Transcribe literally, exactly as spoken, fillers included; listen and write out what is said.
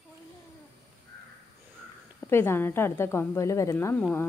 അപ്പോൾ ഇതാണ് കേട്ടോ അടുത്ത കോംബോയിൽ വരുന്ന.